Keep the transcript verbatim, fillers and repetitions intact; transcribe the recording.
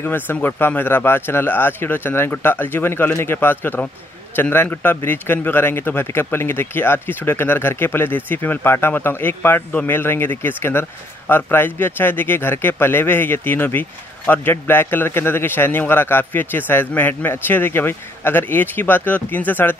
Goat farm Hyderabad channel. आज की video Chandrayangutta अलजीवन colony के पास की उतरा हूँ। चंद्रायनगुट्टा ब्रिज कन भी करेंगे तो भाई पिकअप कर लेंगे। देखिए आज की स्टूडियो के अंदर घर के पले देसी फीमेल पार्टा बताऊँ, एक पार्ट दो मेल रहेंगे देखिए इसके अंदर, और प्राइस भी अच्छा है। देखिए घर के पले हुए है ये तीनों भी, और jet black colour के अंदर देखिए शाइनिंग वगैरह काफ़ी अच्छे साइज में, हेड में अच्छे है। देखिए भाई अगर एज की बात करें तो तीन से साढ़े।